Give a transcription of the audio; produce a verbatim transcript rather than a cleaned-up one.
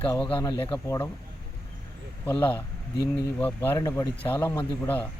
అవగాహన లేకపోవడం వల్ల దీన్ని బారిన పడి చాలామంది కూడా.